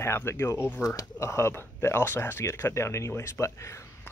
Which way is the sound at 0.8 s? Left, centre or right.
Left.